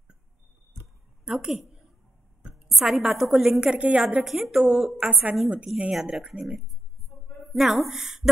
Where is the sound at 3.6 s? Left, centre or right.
Centre.